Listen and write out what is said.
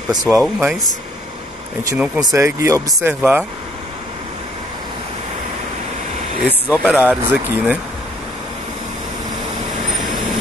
Pessoal, mas a gente não consegue observar esses operários aqui, né?